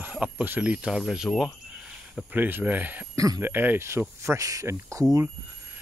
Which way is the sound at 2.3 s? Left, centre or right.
Right.